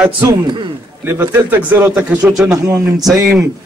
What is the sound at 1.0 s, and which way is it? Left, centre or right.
Speech, right.